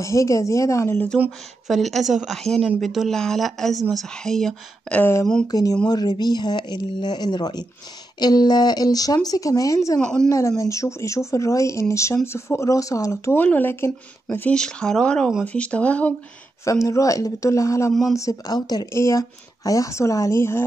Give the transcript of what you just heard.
متوهجة زيادة عن اللزوم، فللأسف أحيانا بتدل على أزمة صحية ممكن يمر بيها الرائي. الشمس كمان زي ما قلنا لما يشوف الرائي إن الشمس فوق راسه على طول، ولكن مفيش حرارة ومفيش توهج، فمن الرؤى اللي بتدل على منصب أو ترقية هيحصل عليها.